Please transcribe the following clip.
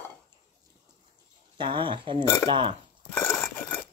จ้า แค่นี้แหละจ้า